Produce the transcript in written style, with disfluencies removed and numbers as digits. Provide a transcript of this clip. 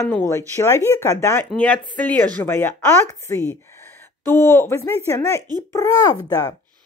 Человека, да, не отслеживая акции, то, вы знаете, она и правда.